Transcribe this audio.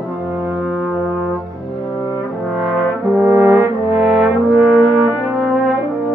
(no speech)